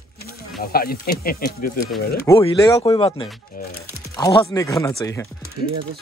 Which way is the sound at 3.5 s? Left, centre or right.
Left.